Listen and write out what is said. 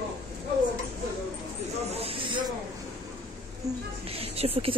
شوفوا كي.